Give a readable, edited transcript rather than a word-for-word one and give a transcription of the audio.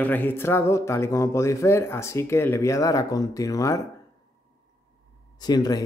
Registrado, tal y como podéis ver, así que le voy a dar a continuar sin registrar.